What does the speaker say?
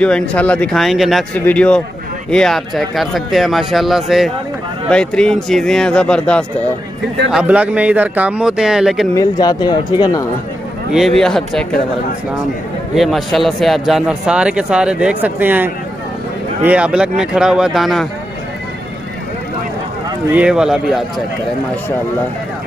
इंशाल्लाह दिखाएंगे next video. ये आप चेक कर सकते हैं, माशाल्लाह से बेहतरीन चीज़ें हैं, ज़बरदस्त है। अबलग में इधर कम होते हैं लेकिन मिल जाते हैं, ठीक है ना। ये भी आप चेक करें, वालेकुम। ये माशाल्लाह से आप जानवर सारे के सारे देख सकते हैं। ये अबलग में खड़ा हुआ दाना, ये वाला भी आप चेक करें माशाल्लाह।